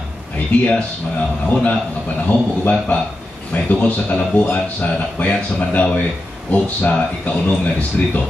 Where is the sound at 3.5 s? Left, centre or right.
Left.